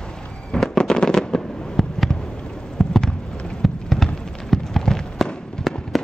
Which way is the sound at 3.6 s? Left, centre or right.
Centre.